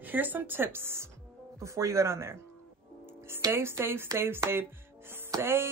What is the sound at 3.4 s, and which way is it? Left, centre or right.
Speech, right.